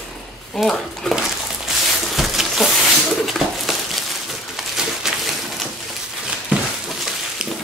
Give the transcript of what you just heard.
No.